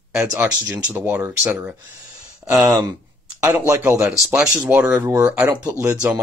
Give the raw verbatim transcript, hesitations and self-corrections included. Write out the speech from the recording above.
adds oxygen to the water, et cetera. Um, I don't like all that. It splashes water everywhere. I don't put lids on my